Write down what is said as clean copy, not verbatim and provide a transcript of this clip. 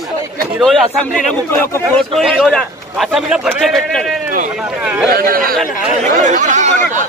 ఈ రోజు అసెంబ్లీలో 31 కోట్లు ఈ రోజు అసెంబ్లీలో బడ్జెట్ పెట్టారు.